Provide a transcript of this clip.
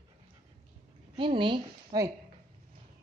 Ini, oi.